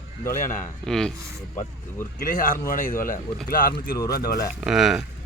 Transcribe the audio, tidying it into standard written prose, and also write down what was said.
இந்த விலையாண்ணா? ம். ஒரு 10, ஒரு கிலோ 600 ரூவாண்ணே இது விலை. ஒரு கிலோ 620 ரூபா இந்த விலை. ஆ.